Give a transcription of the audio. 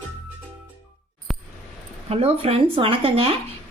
Hello friends, வணக்கங்க.